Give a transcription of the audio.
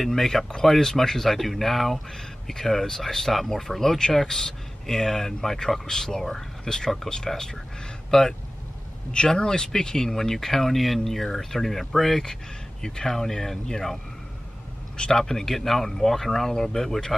Didn't make up quite as much as I do now because I stopped more for load checks and my truck was slower. This truck goes faster. But generally speaking, when you count in your 30-minute break, you count in, you know, stopping and getting out and walking around a little bit, which